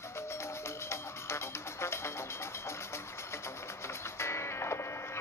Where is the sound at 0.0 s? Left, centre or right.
Left.